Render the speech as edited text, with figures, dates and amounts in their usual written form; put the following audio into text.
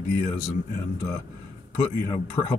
Ideas and put, you know, help.